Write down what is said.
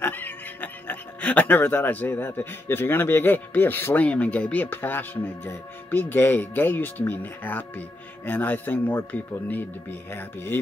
I never thought I'd say that. If you're going to be a gay, be a flaming gay. Be a passionate gay. Be gay. Gay used to mean happy. And I think more people need to be happy.